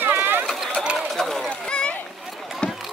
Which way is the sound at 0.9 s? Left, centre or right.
Centre.